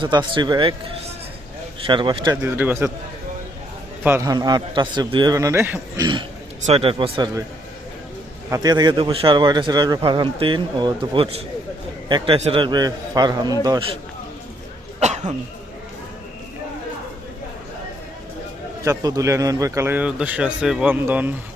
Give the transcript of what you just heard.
তাসরিফ 1 5:30টায়, দ্বিতীয় আছে ফারহান 8 তাসরিফ 2-এর ব্যানারে 6টার পর ছাড়বে। হাতিয়া থেকে দুপুর 12:30টায় ছেড়ে আসবে ফারহান 3 ও দুপুর 1টায় ছেড়ে আসবে ফারহান 10। চাঁদপুর ধুলিয়ান কালারের উদ্দেশ্যে আছে বন্ধন।